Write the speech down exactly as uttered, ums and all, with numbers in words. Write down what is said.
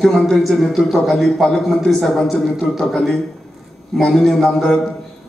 मुख्यमंत्र्यांच्या नेतृत्वाखाली, पालकमंत्री साहेबांच्या नेतृत्वाखाली, माननीय नामदार.